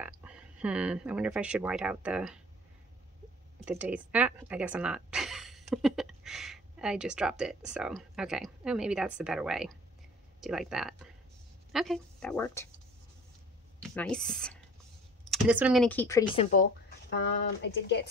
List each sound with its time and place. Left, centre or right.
0.0 s speech: centre
3.6 s speech: centre
13.7 s speech: centre
17.1 s speech: left